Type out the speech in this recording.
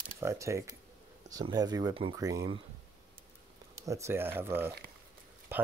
If I take some heavy whipping cream, let's say I have a